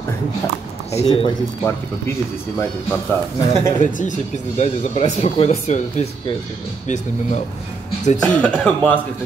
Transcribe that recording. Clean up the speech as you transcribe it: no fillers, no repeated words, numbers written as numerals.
А если пойти в парке попиздить и снимать репортаж? Надо зайти, себе пизду дать и забрать спокойно все, весь номинал. Зайти. Маска.